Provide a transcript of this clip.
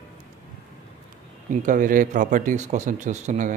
ఇంకా వేరే ప్రాపర్టీస్ కోసం చూస్తున్నా.